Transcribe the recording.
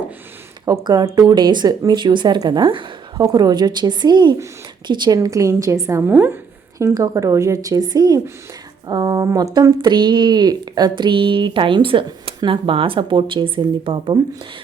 ఒక 2 డేస్ మీరు చూసారు కదా. ఒక రోజు వచ్చేసి కిచెన్ క్లీన్ చేసాము. ఇంకొక రోజు వచ్చేసి మొత్తం 3 టైమ్స్ నాకు బాగా సపోర్ట్ చేసింది పాపం.